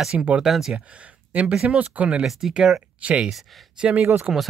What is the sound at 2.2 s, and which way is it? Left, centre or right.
Speech, centre.